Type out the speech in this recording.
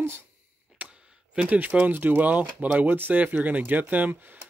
Vintage phones do well, but I would say if you're going to get them,